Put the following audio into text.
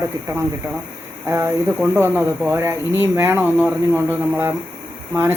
കിട്ടണം കിട്ടണം, ഇത് കൊണ്ടുവന്നത് പോരാ, ഇനിയും വേണമെന്ന് പറഞ്ഞും കൊണ്ട് നമ്മളെ.